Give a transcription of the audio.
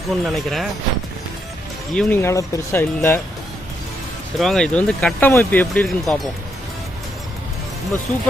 இருக்கும்னு நினைக்கிறேன். ஈவினிங்னால பெருசாக இல்லை. சரி வாங்க, இது வந்து கட்டமைப்பு எப்படி இருக்குன்னு பார்ப்போம். ரொம்ப சூப்பர்.